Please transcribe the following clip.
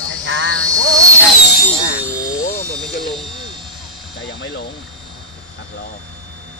ช้า โอ้โหเหมือนมันจะลง แต่ยังไม่ลง ตัดรอบ